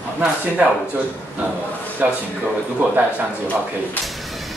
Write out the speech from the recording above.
好，那现在我就要请各位，如果带相机的话，可以。